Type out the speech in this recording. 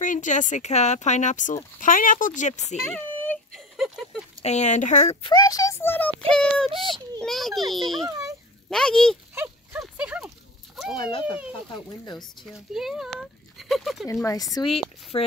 Friend Jessica, Pineapple Gypsy. Hey. And her precious little pooch, Maggie. Maggie. Hey, come say hi. Oh, I love the pop-out windows too. Yeah. And my sweet friend.